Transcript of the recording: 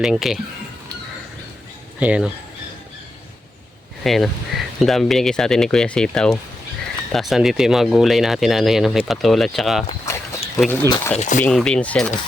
Palengke. Ayan o. Ayan o. Ang dami binigay sa atin ni Kuya Sitaw. Tapos nandito yung mga gulay natin ano yan o. May patola tsaka wing beans yan o.